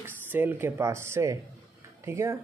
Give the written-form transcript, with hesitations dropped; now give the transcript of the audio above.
Cell के पास से, ठीक है।